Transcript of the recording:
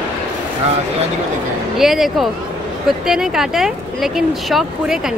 हाँ, शिवाजी को लेके आए। ये देखो कुत्ते ने काटा है लेकिन शौक पूरे करने।